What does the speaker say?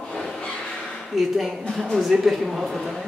E tem o zíper que mofa também.